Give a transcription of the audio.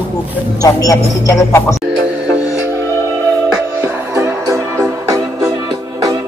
Jamir, isi cari tapos.